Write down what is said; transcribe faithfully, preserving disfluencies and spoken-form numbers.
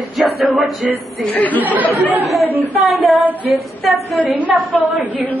Just what you see. They couldn't find a gift that's good enough for you.